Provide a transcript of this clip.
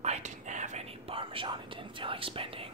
I didn't have any Parmesan. I didn't feel like spending.